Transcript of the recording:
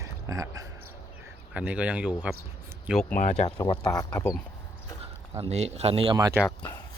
นะฮะ คันนี้ก็ยังอยู่ครับ ยกมาจากจังหวัดตากครับผม อันนี้คันนี้เอามาจาก